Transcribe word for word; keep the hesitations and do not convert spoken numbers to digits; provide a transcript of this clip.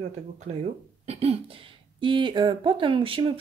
Tego kleju. I potem musimy